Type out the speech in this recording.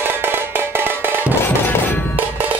(no speech)